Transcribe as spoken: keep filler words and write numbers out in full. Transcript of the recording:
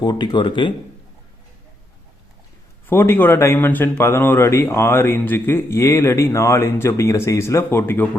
Portico இருக்குது. போர்ட்டிகோட dimension பதினோரு அடி ஆறு இன்ச்சுக்கு ஏழு அடி நாலு இன்ச்சு அப்படிங்கிற சைஸில் போர்ட்டிகோ.